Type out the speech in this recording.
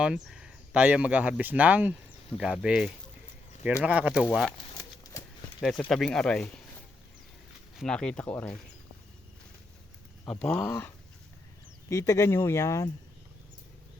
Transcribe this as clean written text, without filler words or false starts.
Tayo mag-harvest ng gabi. Pero nakakatuwa. Dahil sa tabing aray, nakita ko aray. Aba, kita ganyo yan.